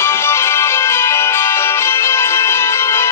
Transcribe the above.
(no speech)